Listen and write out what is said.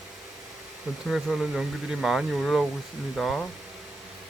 연통에서는 연기들이 많이 올라오고 있습니다.